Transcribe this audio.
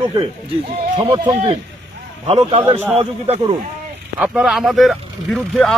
সমর্থন দিন, ভালো কাজের সহযোগিতা করুন। আপনারা আমাদের বিরুদ্ধে।